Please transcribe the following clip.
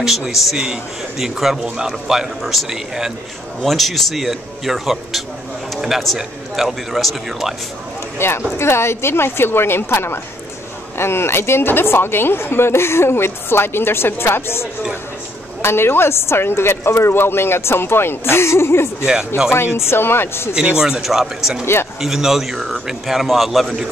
Actually see the incredible amount of biodiversity, and once you see it, you're hooked. And that's it. That'll be the rest of your life. Yeah, because I did my fieldwork in Panama, and I didn't do the fogging, but with flight intercept traps. Yeah. And it was starting to get overwhelming at some point. Absolutely. Yeah, no, you find so much. Anywhere in the tropics, and even though you're in Panama 11 degrees.